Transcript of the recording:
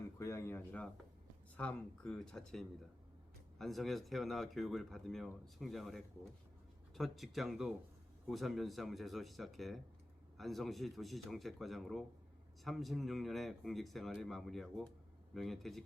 고향이 아니라 삶 그 자체입니다. 안성에서 태어나 교육을 받으며 성장을 했고 첫 직장도 고산면사무소에서 시작해 안성시 도시정책과장으로 36년의 공직생활을 마무리하고 명예퇴직.